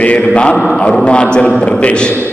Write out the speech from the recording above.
பெயர்தான் அருணாச்சல் பிரதேஷ்.